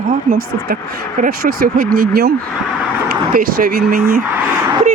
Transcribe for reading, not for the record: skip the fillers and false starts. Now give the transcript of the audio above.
Гарно, все так хорошо сьогодні днем. Пише він мені.